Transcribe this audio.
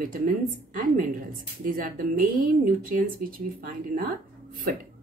Vitamins and minerals. These are the main nutrients which we find in our food.